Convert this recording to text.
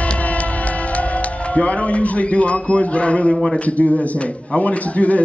Yo, I don't usually do encores, but I really wanted to do this. Hey, I wanted to do this.